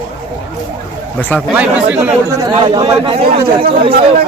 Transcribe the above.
Bwsa.